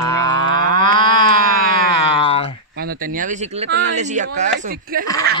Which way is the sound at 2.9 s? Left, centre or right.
Right.